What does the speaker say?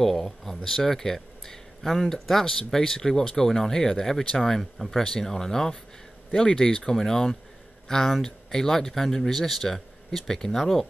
On the circuit. And that's basically what's going on here, that every time I'm pressing on and off, the LED is coming on and a light dependent resistor is picking that up.